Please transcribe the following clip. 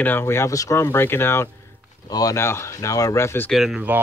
Now we have a scrum breaking out. Oh, now our ref is getting involved.